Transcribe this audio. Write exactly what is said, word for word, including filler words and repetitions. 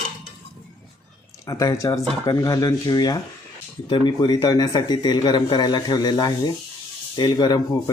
आता ह्याच्यावर झाकण घालून ठेवूया. इथं मी पुरी तळण्यासाठी तेल गरम करायला ठेवलेलं आहे. तेल गरम होऊ.